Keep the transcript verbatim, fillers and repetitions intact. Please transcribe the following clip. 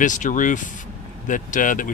Vista roof that, uh, that we